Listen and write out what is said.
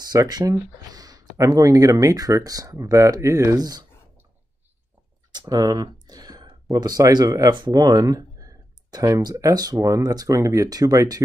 Section, I'm going to get a matrix that is, well, the size of F1 times S1, that's going to be a 2 by 2.